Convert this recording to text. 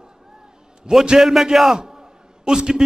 वो जेल में गया, उसकी।